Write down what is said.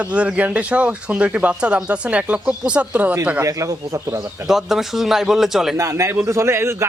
দুধের গ্যারান্টি সহ সুন্দর একটি বাচ্চা, দাম চাচ্ছেন 1,75,000 টাকা। 1,75,000 টাকা। দরদামের সুযোগ নাই বললে চলে। না, নাই বলতে চলে।